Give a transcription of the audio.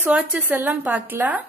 ஸ்வாட்சஸ் எல்லாம் பார்க்கலாம்.